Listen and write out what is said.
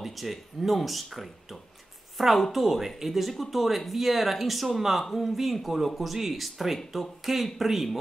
Codice non scritto. Fra autore ed esecutore vi era insomma un vincolo così stretto che il primo,